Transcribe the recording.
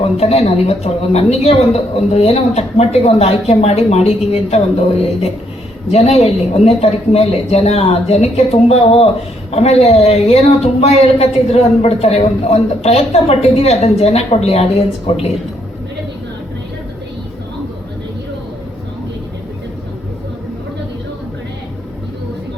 ಅಂತಲೇ ನಾನು ಇವತ್ತವರೆಗೂ ನನಗೆ ಒಂದು ಒಂದು ಏನೋ ಒಂದು ತಕ್ಕ ಮಟ್ಟಿಗೆ ಒಂದು ಆಯ್ಕೆ ಮಾಡಿ ಮಾಡಿದ್ದೀವಿ ಅಂತ ಒಂದು ಇದೆ. ಜನ ಹೇಳಿ, 1ನೇ ತಾರೀಕು ಮೇಲೆ ಜನಕ್ಕೆ ತುಂಬ ಆಮೇಲೆ ಏನೋ ತುಂಬ ಹೇಳ್ಕತ್ತಿದ್ರು ಅಂದ್ಬಿಡ್ತಾರೆ. ಒಂದು ಒಂದು ಪ್ರಯತ್ನ ಪಟ್ಟಿದ್ದೀವಿ, ಅದನ್ನು ಜನ ಕೊಡಲಿ, ಆಡಿಯನ್ಸ್ ಕೊಡಲಿ ಅಂತ. ಮೇಡಮ್, ಈಗ ಟ್ರೈಲರ್ ಮತ್ತೆ ಈ ಸಾಂಗ್, ಅಂದ್ರೆ ಹೀರೋ ಸಾಂಗ್ ಏನಿದೆ, build-up song, so ಅದು ನೋಡಿದಾಗ ಎಲ್ಲೋ ಒಂದ್ ಕಡೆ ಇದು.